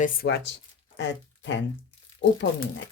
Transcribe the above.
Wysłać ten upominek.